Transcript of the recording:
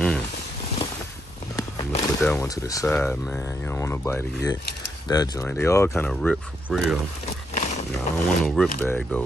I'm gonna put that one to the side, man. You don't want nobody to get that joint. They all kind of rip for real. No, I don't want no rip bag though.